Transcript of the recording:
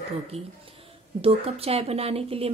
होगी। 2 कप चाय बनाने के लिए।